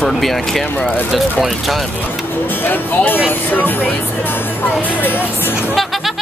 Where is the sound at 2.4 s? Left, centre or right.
Left.